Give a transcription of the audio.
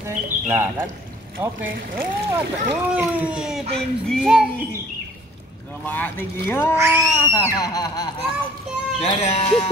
Lah kan. Oke. Oh, wih, tinggi. Nama tinggi ya. Dadah.